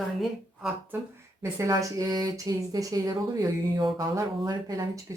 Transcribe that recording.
Hani attım. Mesela çeyizde şeyler olur ya, yün yorganlar, onları falan hiçbir